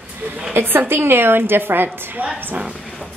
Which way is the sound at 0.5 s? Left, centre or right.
Right.